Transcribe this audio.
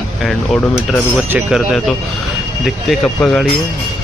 And odometer अभी एक बार check करते हैं तो देखते हैं कब का गाड़ी है।